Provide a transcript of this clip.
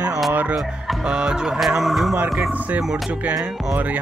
और जो है हम न्यू मार्केट से मुड़ चुके हैं और।